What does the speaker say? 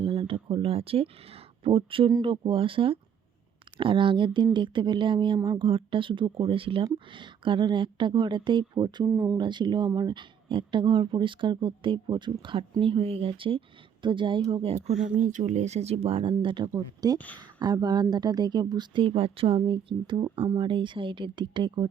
জানালাটা খোলা আছে, প্রচণ্ড কুয়াশা। আর আগের দিন দেখতে পেলে আমি আমার ঘরটা শুধু করেছিলাম, কারণ একটা ঘরেতেই প্রচুর নোংরা ছিল। আমার একটা ঘর পরিষ্কার করতেই প্রচুর খাটনি হয়ে গেছে। তো যাই হোক, এখন আমি চলে এসেছি বারান্দাটা করতে। আর বারান্দাটা দেখে বুঝতেই পারছো আমি কিন্তু আমার এই সাইডের দিকটাই করছি।